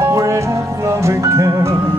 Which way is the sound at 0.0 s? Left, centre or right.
Right.